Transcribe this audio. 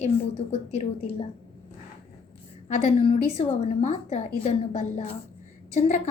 ಎಂಬುದು ಗೊತ್ತಿರುವುದಿಲ್ಲ. ಅದನ್ನು ನುಡಿಸುವವನು ಮಾತ್ರ ಇದನ್ನು ಬಲ್ಲ. ಚಂದ್ರಕಾಂತ.